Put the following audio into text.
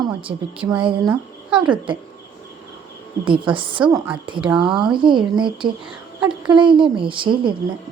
ജപിക്കുമായിരുന്നു ആ വൃദ്ധൻ. ദിവസവും അതിരാവിലെ എഴുന്നേറ്റ് അടുക്കളയിലെ മേശയിലിരുന്ന്.